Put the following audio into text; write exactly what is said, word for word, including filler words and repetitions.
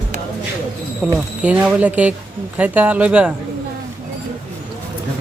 বলো কি না বলে কেক খাইতা লইবা?